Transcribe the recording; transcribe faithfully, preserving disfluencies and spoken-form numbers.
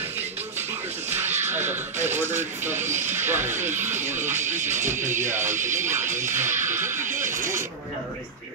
I, I ordered some brushes. Because yeah,